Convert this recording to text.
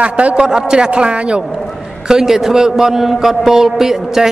ទៅគាត់អត់ជ្រះថ្លាញោម ឃើញគេធ្វើបុណ្យ គាត់ពោលពាក្យអញ្ចេះ។